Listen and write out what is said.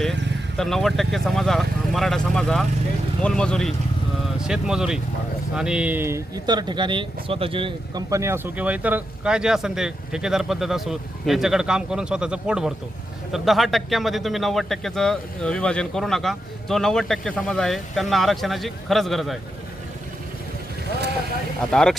तर 90% समाज हा, मराठा समाज हा मोलमजुरी, शेतमजुरी आणि इतर ठिकाणी स्वतःची कंपनी असो किंवा इतर काय जे असेल ते ठेकेदार पद्धत असो, यांच्याकडे काम करून स्वतःचं पोट भरतो. तर 10 टक्क्यामध्ये तुम्ही 90 टक्क्याचं विभाजन करू नका. जो 90% समाज आहे त्यांना आरक्षणाची खरंच गरज आहे. आता आरक्षण.